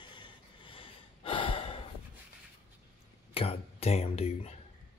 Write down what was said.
God damn, dude.